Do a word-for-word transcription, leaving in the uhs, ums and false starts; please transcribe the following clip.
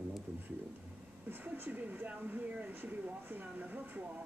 An open field. His foot should be down here and should be walking on the hoof wall.